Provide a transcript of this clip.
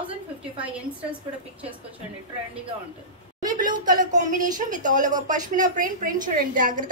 1055. Youngsters కూడా pick చేసుకోవచ్చండి, ట్రెండీగా ఉంటుంది. Blue colour combination with all over pashmina print. Print చూడండి జాగ్రత్త.